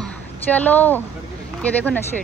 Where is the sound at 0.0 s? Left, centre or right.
Centre.